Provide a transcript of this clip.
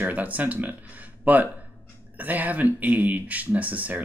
Share that sentiment. But they haven't aged necessarily.